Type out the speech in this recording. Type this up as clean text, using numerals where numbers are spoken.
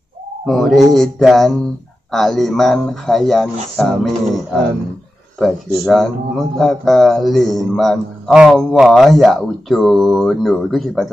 Muridan aliman khayan samian basiran mutakaliman. Allah ya wujud. Lho, iku sifat.